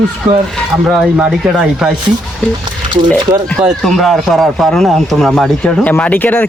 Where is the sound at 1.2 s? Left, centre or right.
Centre.